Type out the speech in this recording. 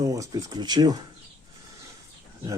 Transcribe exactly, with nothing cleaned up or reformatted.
Ось підключив.